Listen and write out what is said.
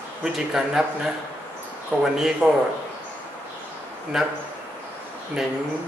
วิธีการนับนะ ก็วันนี้ก็ นับ หนึ่ง